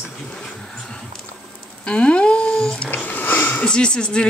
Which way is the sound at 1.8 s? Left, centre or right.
Left.